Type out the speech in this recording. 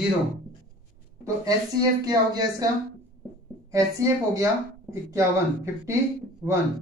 0। तो HCF क्या हो गया इसका, HCF हो गया 51, 51।